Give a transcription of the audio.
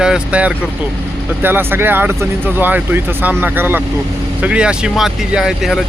ज्यावेळेस तयार करतो तर त्याला सगळ्या अडचणींचा जो आहे तो इथं सामना करावा लागतो. सगळी अशी माती जी आहे ते ह्याला.